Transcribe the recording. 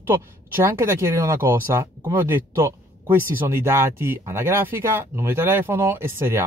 C'è anche da chiarire una cosa, come ho detto, questi sono i dati anagrafica, numero di telefono e seriale.